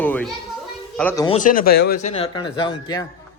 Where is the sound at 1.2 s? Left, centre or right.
Left.